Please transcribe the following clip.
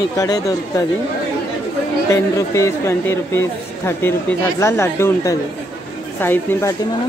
ఇక్కడే దొరుకుతుంది. 10 rupees, 20 rupees, 30 rupees అట్లా లడ్డు ఉంటుంది. సైజ్ని బట్టి మనం.